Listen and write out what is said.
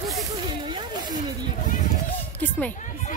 किसमें?